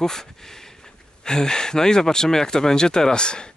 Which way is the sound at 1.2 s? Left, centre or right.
Centre.